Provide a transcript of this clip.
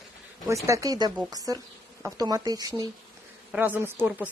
Ось такий дебоксер автоматичний разом з корпусом.